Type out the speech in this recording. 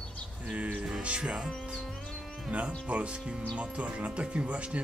Świat na polskim motorze, na takim właśnie.